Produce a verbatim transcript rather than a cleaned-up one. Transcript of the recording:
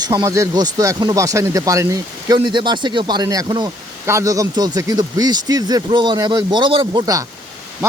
সমাজের গোস্ত এখনও বাসায় নিতে পারেনি, কেউ নিতে পারছে, কেউ পারেনি, এখনও কার্যক্রম চলছে। কিন্তু বৃষ্টির যে প্রবণ এবং বড় বড় ফোঁটা।